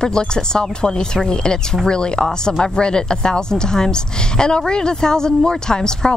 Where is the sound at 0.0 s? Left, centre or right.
Left.